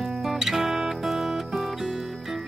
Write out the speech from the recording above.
(no speech)